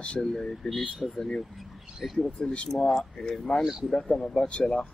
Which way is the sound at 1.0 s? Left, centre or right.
Centre.